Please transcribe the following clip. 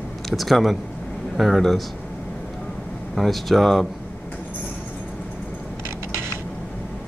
It's coming. There it is. Nice job.